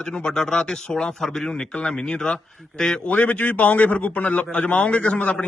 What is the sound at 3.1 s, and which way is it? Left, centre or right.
A man's voice, left.